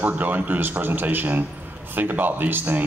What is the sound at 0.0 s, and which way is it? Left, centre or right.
A man's voice, right.